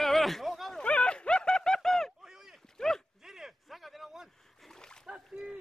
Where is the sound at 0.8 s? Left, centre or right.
Left; by 2.1 s centre.